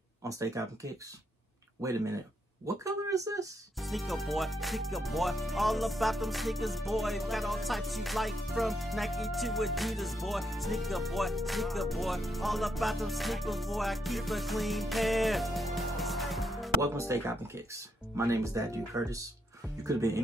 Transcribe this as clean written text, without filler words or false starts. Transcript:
On Stay Coppin' Kicks. Wait a minute. What color is this? Sneaker boy, sneaker boy, all about them sneakers, boy. Got all types you like, from Nike to Adidas, boy. Sneaker boy, sneaker boy, all about them sneakers, boy. I keep a clean pair. Welcome to Stay Coppin' Kicks. My name is That Dude Curtis. You could have been